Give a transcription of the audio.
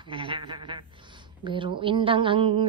Pero indang ang.